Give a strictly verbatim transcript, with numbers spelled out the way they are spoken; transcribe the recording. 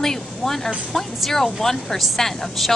Only one or point zero one percent of children.